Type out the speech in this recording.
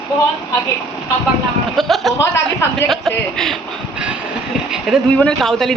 বহুত আগে বাংলা। বহুত আগে সমঝে গেছে। এটা দুই বোনের কাউতালি।